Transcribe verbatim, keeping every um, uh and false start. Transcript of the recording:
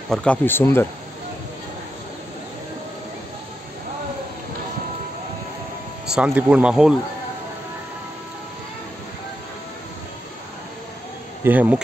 और काफ़ी सुंदर शांतिपूर्ण माहौल। यह है मुख्य।